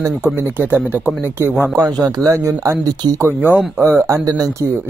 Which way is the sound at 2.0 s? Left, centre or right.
Right.